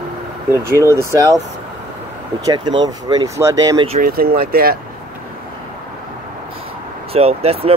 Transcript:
You know, generally the south. We check them over for any flood damage or anything like that. So that's the number.